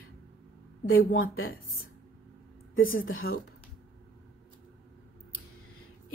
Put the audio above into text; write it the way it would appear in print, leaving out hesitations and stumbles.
They want this. This is the hope.